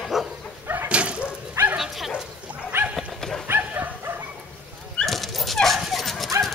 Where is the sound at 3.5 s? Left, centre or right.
Right.